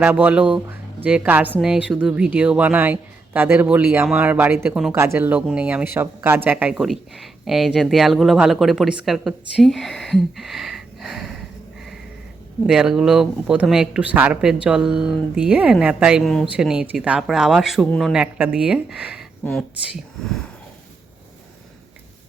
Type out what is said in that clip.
বলো যে কাজ নেই, শুধু ভিডিও বানাই, তাদের বলি আমার বাড়িতে কোনো কাজের লোক নেই, আমি সব কাজ একাই করি। এই যে দেয়ালগুলো ভালো করে পরিষ্কার করছি। দেয়ালগুলো প্রথমে একটু সার্ফের জল দিয়ে নেতায় মুছে নিয়েছি, তারপরে আবার শুকনো ন্যাকড়া দিয়ে মুছছি।